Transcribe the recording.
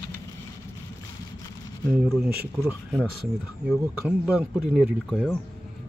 네, 이런 식으로 해놨습니다. 요거 금방 뿌리 내릴 거예요.